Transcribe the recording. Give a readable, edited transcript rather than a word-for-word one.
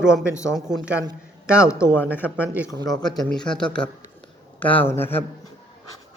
รวมเป็น 2 คูณกัน 9 ตัวนะครับเพราะฉะนั้น x ของเราก็จะมีค่าเท่ากับ 9 นะครับ